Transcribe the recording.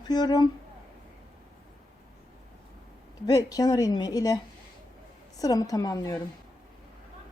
Yapıyorum ve kenar ilmeği ile sıramı tamamlıyorum.